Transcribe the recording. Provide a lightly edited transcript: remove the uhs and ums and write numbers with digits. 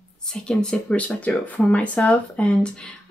Second zipper sweater for myself, and